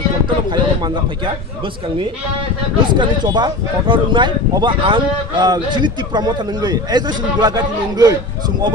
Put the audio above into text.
Jotono phai obo manjak phaikha bwskangni choba kotor wngnai obo ang chini Tipra Motha nungwi as a chini Golaghati nungwi chwng obo.